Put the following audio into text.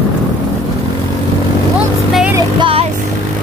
Almost made it, guys.